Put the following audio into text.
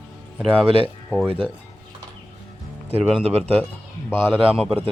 രാവിലെ പോയത് തിരുവനന്തപുരത്ത് ബാലരാമപുരത്തിന്.